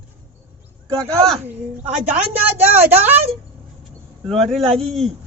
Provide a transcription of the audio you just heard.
કાકા. 1000 ના 10,000. લોટરી લાગી ગઈ.